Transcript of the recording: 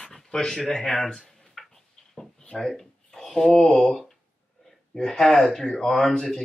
Push through the hands, right? Pull your head through your arms if you